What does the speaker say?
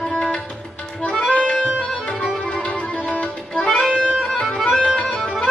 (no speech)